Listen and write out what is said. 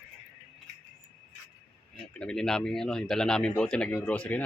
Ayan, pinamili namin ano, yung dala namin bote, naging grocery na.